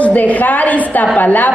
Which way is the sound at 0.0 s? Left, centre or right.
Left.